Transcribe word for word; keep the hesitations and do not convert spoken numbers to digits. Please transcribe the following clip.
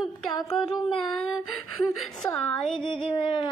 क्या करूं मैं? सारी दीदी मेरा।